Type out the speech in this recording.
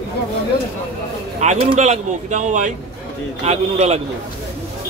আগুন উঠা লাগবো, কিতা ভাই? আগুন উঠা লাগবো।